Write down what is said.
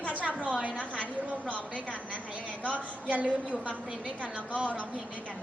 พัชชาพลอยนะคะ ที่ร่วมร้องด้วยกันนะคะ ยังไงก็อย่าลืมอยู่ฟังเพลงด้วยกันแล้วก็ร้องเพลงด้วยกัน